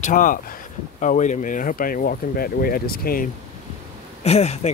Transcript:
Top. Oh, wait a minute. I hope I ain't walking back the way I just came. I think